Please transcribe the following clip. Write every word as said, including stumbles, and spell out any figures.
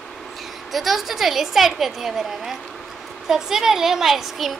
तो दोस्तों चलिए स्टार्ट करते हैं बनाना। सबसे पहले हम आइसक्रीम।